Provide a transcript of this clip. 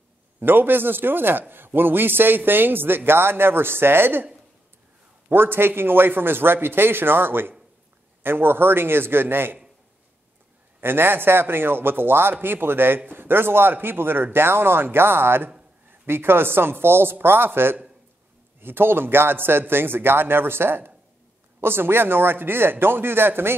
No business doing that. When we say things that God never said, we're taking away from His reputation, aren't we? And we're hurting His good name. And that's happening with a lot of people today. There's a lot of people that are down on God because some false prophet, he told them God said things that God never said. Listen, we have no right to do that. Don't do that to me.